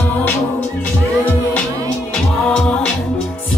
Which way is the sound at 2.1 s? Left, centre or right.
Centre.